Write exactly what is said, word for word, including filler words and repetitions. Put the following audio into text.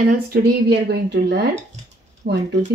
Channels. Today we are going to learn one, two, three.